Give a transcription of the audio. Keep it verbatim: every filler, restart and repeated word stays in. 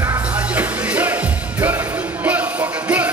How you feel? What? What? What?